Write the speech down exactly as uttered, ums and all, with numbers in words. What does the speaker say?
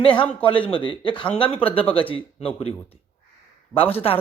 सिडेनहॅम कॉलेजमध्ये एक हंगामी प्राध्यापकाची नोकरी होती. बाबासाहेब.